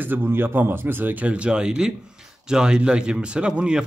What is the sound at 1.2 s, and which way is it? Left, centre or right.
A man's voice, right.